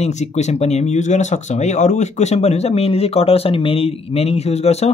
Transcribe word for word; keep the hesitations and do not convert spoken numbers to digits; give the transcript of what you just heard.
Equation पनि हामी use गर्न सक्छौँ है। अरू इक्वेसन पनि हुन्छ, मेनली चाहिँ कटर्स अनि मेनि मेनिङ्स युज गर्छौँ।